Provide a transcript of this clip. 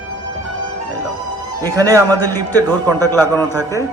এখানে আমাদের লিফটে ডোর কন্ট্যাক্ট লাগানো থাকে।